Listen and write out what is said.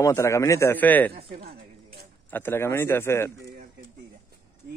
Vamos hasta la camioneta de Fer. Una semana que llegamos. Hasta la camioneta de Fer. De Argentina.